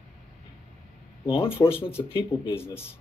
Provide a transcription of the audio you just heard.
Law enforcement's a people business.